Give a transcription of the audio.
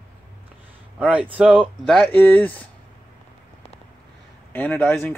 All right, so that is anodizing